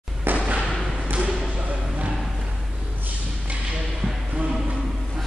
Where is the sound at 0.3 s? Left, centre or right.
Right.